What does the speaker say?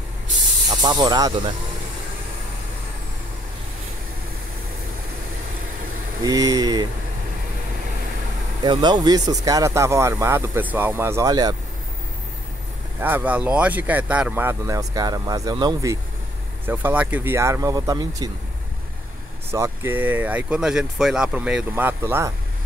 Apavorado, né? E eu não vi se os caras estavam armados, pessoal, mas olha, a lógica é estar armado, né, os caras, mas eu não vi. Se eu falar que vi arma, eu vou estar mentindo. Só que aí quando a gente foi lá pro meio do mato lá,